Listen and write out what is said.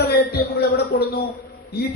ATMകൾ എവിടെ കൊടുന്നു? ഈ